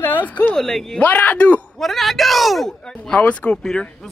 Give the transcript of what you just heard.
That was cool. Like you. What I do? What did I do? How was school, Peter? It was